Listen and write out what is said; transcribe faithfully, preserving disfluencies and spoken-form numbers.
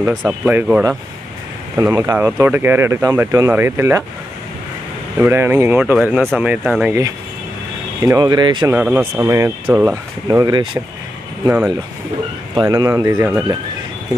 Supply കോട. അപ്പം നമുക്ക് അകത്തോട്ട് കയറി എടുക്കാൻ പറ്റുമെന്ന് അറിയത്തില്ല. ഇവിടെയാണെങ്കിൽ ഇങ്ങോട്ട് വരുന്ന സമയത്താണെങ്കിൽ ഇനോഗ്രേഷൻ നടന്ന സമയത്തുള്ള ഇനോഗ്രേഷൻ എന്നാണല്ലോ, പതിനൊന്നാം തീയതിയാണല്ലോ.